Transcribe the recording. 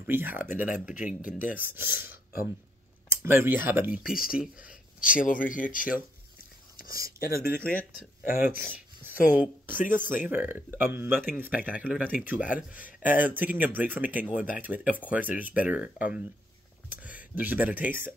Rehab, and then I'm drinking this. My rehab, I mean Peachtea. Chill over here, chill. Yeah, that's basically it. So pretty good flavor. Nothing spectacular, nothing too bad. Taking a break from it and going back to it. Of course, there's a better taste.